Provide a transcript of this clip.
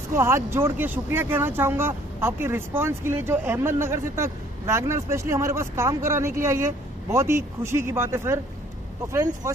को हाथ जोड़ के शुक्रिया कहना चाहूंगा आपके रिस्पांस के लिए, जो अहमदनगर से तक वैगनर स्पेशली हमारे पास काम कराने के लिए आई है। बहुत ही खुशी की बात है सर। तो फ्रेंड्स, फर्स्ट।